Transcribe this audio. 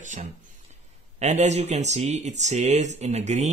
And as you can see, it says in a green.